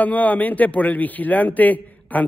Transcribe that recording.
Nuevamente por el vigilante.